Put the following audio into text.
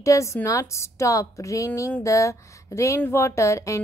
Does not stop raining the rainwater and.